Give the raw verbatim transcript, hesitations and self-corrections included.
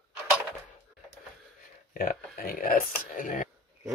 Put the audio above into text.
Yeah, I think that's in there.